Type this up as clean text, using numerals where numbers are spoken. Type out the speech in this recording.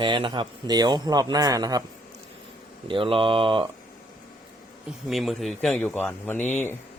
นะครับ เดี๋ยวรอบหน้านะครับ เดี๋ยวรอ มีมือถือเครื่องอยู่ก่อน วันนี้